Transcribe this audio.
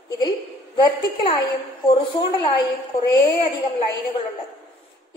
ഇതിൽ വെർട്ടിക്കലായും ഹൊറിസോണ്ടലായും കുറേയധികം ലൈനുകളുണ്ട്.